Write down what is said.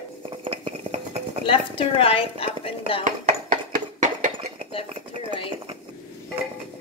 Left to right, up and down. Left to right.